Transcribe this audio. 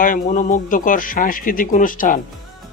হয় মনোমুগ্ধকর সাংস্কৃতিক অনুষ্ঠান।